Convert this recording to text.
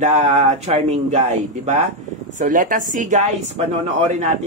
The Charming Guy, di ba? So let us see, guys, panonoodin natin.